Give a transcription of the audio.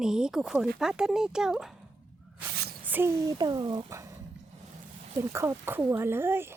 นี่กู้คน ปะแต่นี่เจ้า สี่ดอก เป๋นครอบครัวเลย